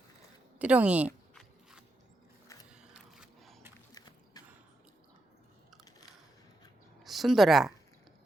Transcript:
띠롱이. 순돌아.